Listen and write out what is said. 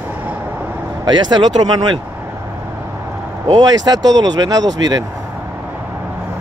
Allá está el otro Manuel. Oh, ahí están todos los venados, miren.